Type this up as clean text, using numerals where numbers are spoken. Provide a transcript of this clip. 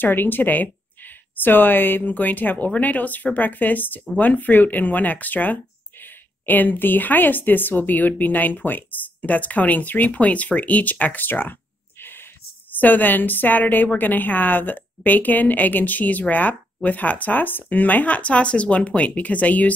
Starting today. So I'm going to have overnight oats for breakfast, one fruit and one extra. And the highest this will be would be 9 points. That's counting 3 points for each extra. So then Saturday we're going to have bacon, egg, and cheese wrap with hot sauce. And my hot sauce is 1 point because I use